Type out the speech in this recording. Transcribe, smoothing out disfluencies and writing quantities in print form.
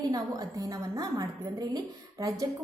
ನಾವು ಅಧ್ಯಯನವನ್ನು ಮಾಡ್ತೀವಿ. ಅಂದರೆ ಇಲ್ಲಿ ರಾಜ್ಯಕ್ಕೂ.